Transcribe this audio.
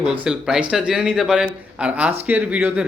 Wholesale প্রাইসটা জেনে নিতে পারেন। আর আজকের ভিডিওতে।